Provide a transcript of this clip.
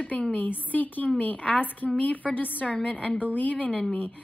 Me, seeking me, asking me for discernment, and believing in me.